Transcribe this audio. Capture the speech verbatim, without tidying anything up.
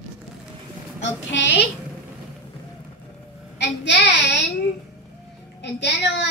Okay. And then, and then.